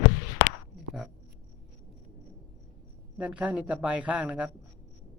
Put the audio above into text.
นี่ครับ ด้านข้างนี่ตะไบข้างนะครับ